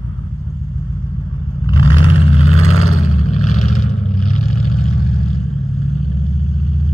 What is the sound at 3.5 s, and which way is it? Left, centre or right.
Vehicle, left.